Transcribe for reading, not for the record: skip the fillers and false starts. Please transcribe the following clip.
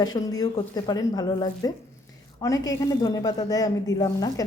বেসন দিয়েও করতে পারেন, ভালো লাগবে। অনেকে এখানে ধনেপাতা দেয়, আমি দিলাম না কেন।